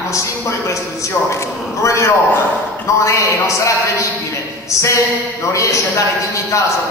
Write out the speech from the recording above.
Un simbolo di quella istituzione. Il Comune di Roma non è e non sarà credibile se non riesce a dare dignità alla sua